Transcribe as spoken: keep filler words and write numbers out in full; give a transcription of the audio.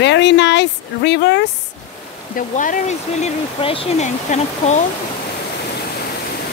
Very nice rivers. The water is really refreshing and kind of cold.